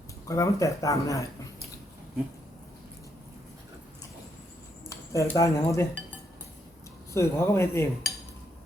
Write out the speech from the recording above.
ก็ว่ามันแตกต่างได้ แตกต่างอย่างว่าดิ ซื้อเขาก็มาเฮ็ดเอง